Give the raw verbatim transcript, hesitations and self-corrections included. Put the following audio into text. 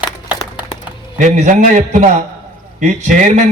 నేను నిజంగా చెప్తున్నా, ఈ చైర్మన్.